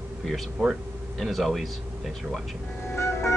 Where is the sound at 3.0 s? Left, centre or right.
Left.